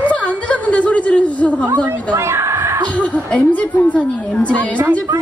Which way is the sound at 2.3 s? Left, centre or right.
Right.